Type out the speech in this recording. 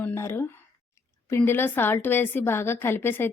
ఉన్నారు. పిండిలో సాల్ట్ వేసి బాగా కలిపేసి.